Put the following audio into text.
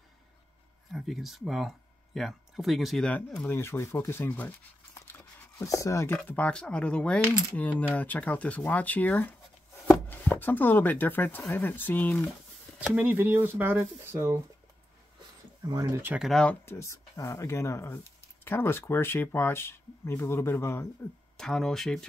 If you can, well, yeah, hopefully you can see that. I don't think it's really focusing, but let's get the box out of the way and check out this watch here. Something a little bit different. I haven't seen too many videos about it, so I wanted to check it out. It's, again, a kind of a square shaped watch, maybe a little bit of a tonneau shape.